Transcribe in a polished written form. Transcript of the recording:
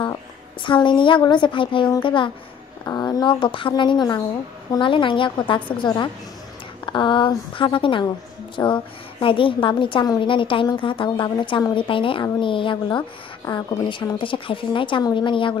Salnwi ni yagulo se phai phaio hwnkhe ba nok bo pharnani no nango, hunale nangya kho takswk jora, pharna khe nango. So naidi babuni chamung rinani time wngkha, tabuk babuno chamung ri painai, aboni yagulo kubuni samung teisa khaiphirnai chamung rimani yagulo.